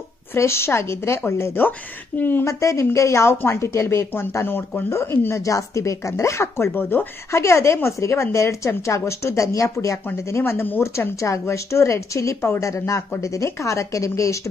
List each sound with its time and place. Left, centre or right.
0.3 s a woman's voice: left
2.4 s a woman's voice: left
7.2 s a woman's voice: left
10.2 s a woman's voice: left
10.8 s a woman's voice: left